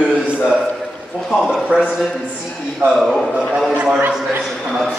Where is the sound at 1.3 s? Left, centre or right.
Centre.